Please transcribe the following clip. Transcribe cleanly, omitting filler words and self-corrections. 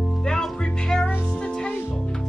Thou preparest the table.